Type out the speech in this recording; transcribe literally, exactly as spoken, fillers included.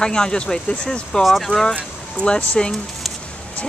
Hang on, just wait. This is Barbara Blessing.